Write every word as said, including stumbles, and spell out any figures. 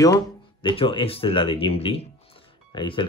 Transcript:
De hecho, esta es la de Jim Lee. Ahí es el